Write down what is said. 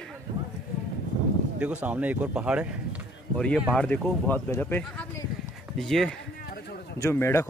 देखो सामने एक और पहाड़ है और ये पहाड़ देखो बहुत गजब है। ये जो मेढक।